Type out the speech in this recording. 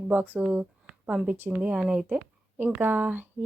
Box పంపించింది అని అయితే. ఇంకా.